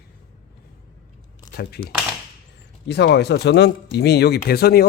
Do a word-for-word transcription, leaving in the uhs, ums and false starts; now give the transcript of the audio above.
탈피. 이 상황에서 저는 이미 여기 배선이.